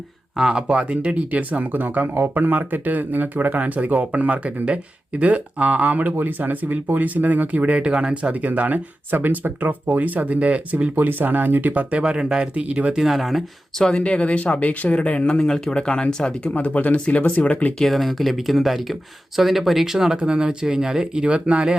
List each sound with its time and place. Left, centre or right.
0.3 s speech: centre; by 7.8 s right
7.8 s speech: right
8.1 s speech: right
10.2 s speech: right
10.9 s speech: right
12.0 s speech: right
12.6 s speech: right
13.0 s speech: centre
13.9 s speech: left
16.4 s speech: left
17.7 s speech: centre
20.1 s speech: right
21.2 s speech: right